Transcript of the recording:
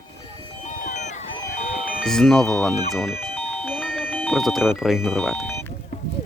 Знову вона дзвонить. Просто треба проігнорувати.